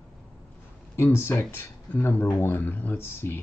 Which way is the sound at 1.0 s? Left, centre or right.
Left.